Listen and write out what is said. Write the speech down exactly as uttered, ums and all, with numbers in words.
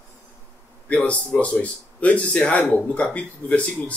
pelas tribulações. Antes de encerrar, irmão, no capítulo, no versículo